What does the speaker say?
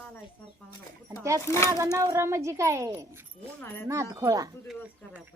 आणि त्यात माझा नवरा म्हणजे काय नादखोळा. दिवस करायला.